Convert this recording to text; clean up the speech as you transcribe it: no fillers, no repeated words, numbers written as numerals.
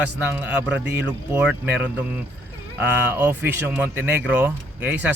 Ng Abra de Ilog Port, meron dong office yung Montenegro. Okay, sa